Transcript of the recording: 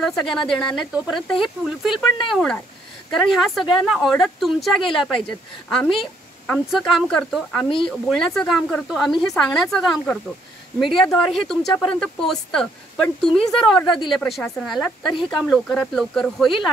सगळ्यांना देणार नाही तोपर्यंत हे फुलफिल पण नाही होणार, कारण ह्या सगळ्यांना ऑर्डर तुमच्या गेल्या पाहिजेत. आम्ही आमचं काम करतो, आम्ही बोलण्याचं काम करतो, आम्ही हे सांगण्याचं काम करतो, मीडियाद्वारे हे तुमच्यापर्यंत पोहोचतं, पण तुम्ही जर ऑर्डर दिले प्रशासनाला तर हे काम लवकरात लवकर होईल.